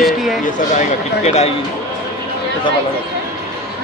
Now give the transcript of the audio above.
की है। ये सब आएगा, किटकेट आएगी, ये सब अलग है।